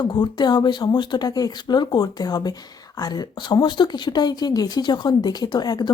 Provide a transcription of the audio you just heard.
ঘুরতে হবে, সমস্তটাকে এক্সপ্লোর করতে হবে। আর সমস্ত কিছুটাই যে গেছি যখন দেখে তো একদম।